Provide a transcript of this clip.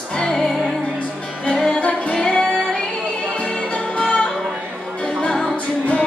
That I can't even walk without you.